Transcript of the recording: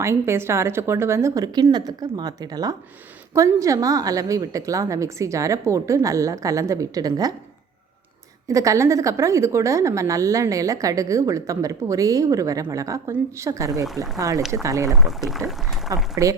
Fine பேஸ்ட்டாக அரைச்சி கொண்டு வந்து ஒரு கிண்ணத்துக்கு மாற்றிடலாம். கொஞ்சமாக அலம்பி விட்டுக்கலாம். அந்த மிக்சி ஜாரை போட்டு நல்லா கலந்து விட்டுடுங்க. இது கலந்ததுக்கப்புறம் இது கூட நம்ம நல்லெண்ணெயில் கடுகு, உளுத்தம்பருப்பு, ஒரே ஒரு வர மிளகா, கொஞ்சம் கருவேப்பிலை தாளித்து தலையில் கொட்டிட்டு அப்படியே.